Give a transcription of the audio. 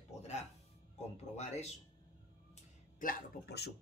Podrá comprobar eso. Claro, pues por supuesto.